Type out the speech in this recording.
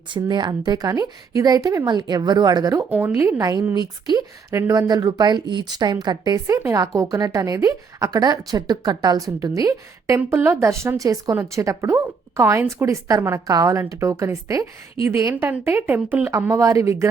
ఇచ్చిందే అంతే. కానీ ఇదైతే మిమ్మల్ని ఎవ్వరూ అడగరు. ఓన్లీ 9 వీక్స్కి 200 రూపాయలు ఈచ్ టైం కట్టేసి మీరు ఆ కోకోనట్ అనేది అక్కడ చెట్టుకు కట్టాల్సి ఉంటుంది. టెంపుల్లో దర్శనం చేసుకొని వచ్చేటప్పుడు కాయిన్స్ కూడా ఇస్తారు మనకు కావాలంటే టోకెన్ ఇస్తే. ఇదేంటంటే టెంపుల్ అమ్మవారి విగ్రహం.